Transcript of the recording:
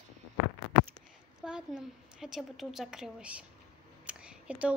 Ладно, хотя бы тут закрылось. Это.